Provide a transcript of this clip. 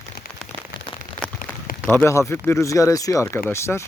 Tabi hafif bir rüzgar esiyor arkadaşlar.